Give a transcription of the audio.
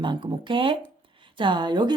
만큼. 오케이? 자, 여기.